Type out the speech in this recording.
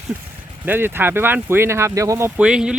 เดี๋ยวจะถ่ายไปบ้านปุ๋ยนะครับ เดี๋ยวผมเอาปุ๋ยยู